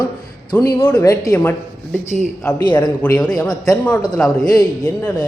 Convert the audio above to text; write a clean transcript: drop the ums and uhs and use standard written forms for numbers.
துணிவோடு வேட்டியை மடித்து அப்படியே இறங்கக்கூடியவர். ஏன்னா தென் மாவட்டத்தில் அவர் ஏய் என்னடா.